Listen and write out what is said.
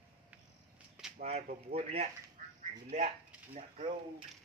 បាន9នាក់ម្នាក់អ្នកគ្រូ។